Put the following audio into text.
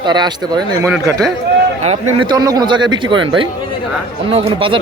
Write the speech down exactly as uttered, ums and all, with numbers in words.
তারা আসতে পারেন এই মৈনট ঘাটে। আর আপনি এমনিতে অন্য কোনো জায়গায় বিক্রি করেন ভাই? অন্য কোনো বাজার?